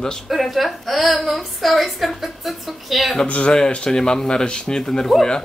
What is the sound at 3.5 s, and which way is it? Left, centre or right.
Speech, centre.